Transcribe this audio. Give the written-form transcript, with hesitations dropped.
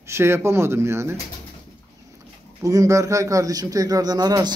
Şey yapamadım yani. Bugün Berkay kardeşim tekrardan ararsa.